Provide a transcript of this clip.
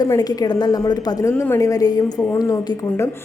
മണിക്ക് കിടന്നാൽ നമ്മളൊരു 11 മണി വരെയും ഫോൺ നോക്കിക്കൊണ്ടും.